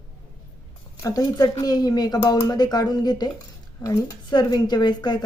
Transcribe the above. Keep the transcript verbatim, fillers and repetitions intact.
आता ही चटणी आहे, ही मी एका बाउलमध्ये काढून घेते आणि सर्विंगच्या वेळेस काय.